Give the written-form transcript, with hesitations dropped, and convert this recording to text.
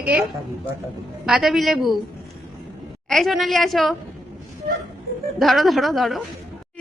বাতাবি লেবু। এই সোনালি আসো, ধরো ধরো ধরো।